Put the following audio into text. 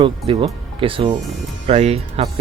দিব কিছু, প্রায় হাফ।